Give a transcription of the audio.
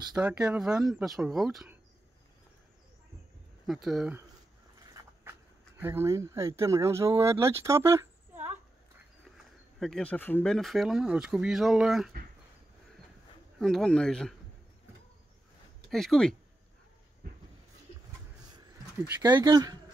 Stacaravan, best wel groot. Met hek omheen. Hey Tim, we gaan zo het latje trappen? Ja. Ga ik eerst even van binnen filmen. Oh, Scooby is al aan het rondneuzen. Hey Scooby. Even kijken.